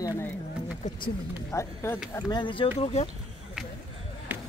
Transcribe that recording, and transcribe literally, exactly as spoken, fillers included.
मैं नीचे उतरूँ क्या?